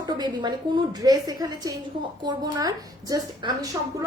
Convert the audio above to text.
Baby, মানে কোনো dress এখানে চেঞ্জ করবো না, জাস্ট আমি সবগুলো।